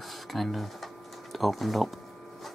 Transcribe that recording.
Kind of opened up.